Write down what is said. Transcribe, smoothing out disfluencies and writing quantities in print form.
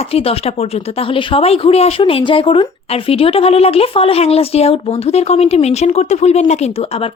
রাত্রি 10টা পর্যন্ত। তাহলে সবাই ঘুরে আসুন, এনজয় করুন। আর ভিডিওটা ভালো লাগলে ফলো হ্যাংলাস ডে আউট, বন্ধুদের কমেন্টে মেনশন করতে ভুলবেন না কিন্তু। আবার।